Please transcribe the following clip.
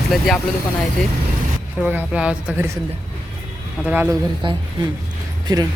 ते आपलं दुकान आहे ते. तर बघा, आपला आवाज आता घरी सध्या. आता आलो घरी काय फिरून.